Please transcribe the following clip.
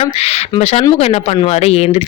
நம்ம சண்முகம் என்ன பண்ணுவார், ஏந்திரிச்சு.